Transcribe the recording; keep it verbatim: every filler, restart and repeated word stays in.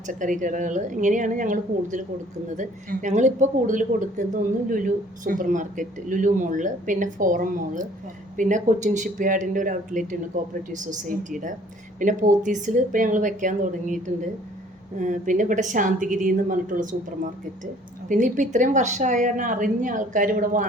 പച്ചക്കറി കടകൾ, ഇങ്ങനെയാണ് ഞങ്ങൾ കൂടുതൽ കൊടുക്കുന്നത്. ഞങ്ങളിപ്പോൾ കൂടുതൽ കൊടുക്കുന്നത് ഒന്ന് ലുലു സൂപ്പർ മാർക്കറ്റ്, ലുലു മോളിൽ, പിന്നെ ഫോറം മോള്, പിന്നെ കൊച്ചിൻ ഷിപ്പ് യാർഡിന്റെ ഒരു ഔട്ട്ലെറ്റ് ഉണ്ട് കോപ്പറേറ്റീവ് സൊസൈറ്റിയുടെ, പിന്നെ പോത്തീസിൽ ഇപ്പോൾ ഞങ്ങൾ വെക്കാൻ തുടങ്ങിയിട്ടുണ്ട്. ഏഹ് പിന്നെ ഇവിടെ ശാന്തിഗിരി എന്ന് പറഞ്ഞിട്ടുള്ള സൂപ്പർ മാർക്കറ്റ്. പിന്നെ ഇപ്പോൾ ഇത്രയും വർഷമായ കാരണം അറിഞ്ഞ ആൾക്കാർ ഇവിടെ.